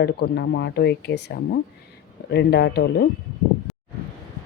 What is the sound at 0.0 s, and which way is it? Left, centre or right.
Speech, left.